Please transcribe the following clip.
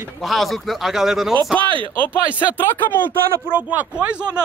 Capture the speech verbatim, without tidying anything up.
O Razuco, a galera não sabe. Ô pai, ô pai, você troca a Montana por alguma coisa ou não?